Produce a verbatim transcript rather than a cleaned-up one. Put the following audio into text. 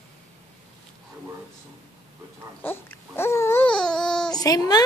There were some good times. Say